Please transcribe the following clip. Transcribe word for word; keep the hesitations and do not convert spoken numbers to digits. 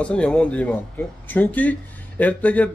Yomon deyman. Chunki ertaga.